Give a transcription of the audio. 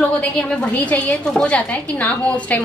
लोग होते हैं कि हमें वही चाहिए, तो हो जाता है कि ना हो उस टाइम।